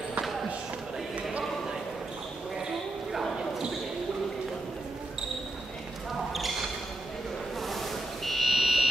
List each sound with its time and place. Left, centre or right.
3.1 s basketball bounce: centre
6.1 s basketball bounce: centre
7.6 s a sound: centre